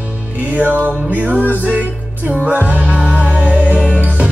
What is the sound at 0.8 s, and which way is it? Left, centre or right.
Music, right.